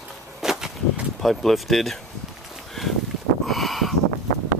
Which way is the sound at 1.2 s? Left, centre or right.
Centre.